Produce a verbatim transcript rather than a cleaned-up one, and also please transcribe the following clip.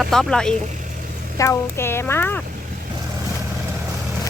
ระต๊อบเราเอง เก่าแก่มาก